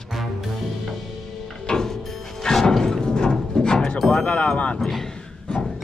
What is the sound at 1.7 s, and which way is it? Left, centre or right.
Music, centre.